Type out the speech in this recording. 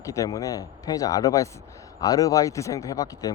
때문에 편의점 아르바이트생도 해봤기 때문에.